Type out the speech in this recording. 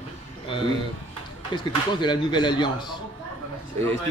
Qu'est-ce que tu penses de la nouvelle alliance?